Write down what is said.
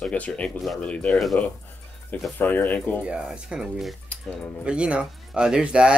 I guess your ankle's not really there though. Like the front of your ankle. Yeah, it's kind of weird. I don't know. But you know, there's that.